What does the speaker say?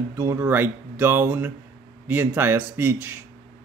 Don't write down the entire speech.